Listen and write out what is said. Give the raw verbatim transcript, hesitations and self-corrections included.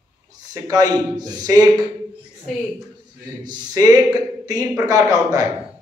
सिकाई, सेक। सेक। सेक तीन प्रकार का होता है।